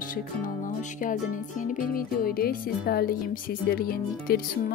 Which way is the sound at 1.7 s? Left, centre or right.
Left.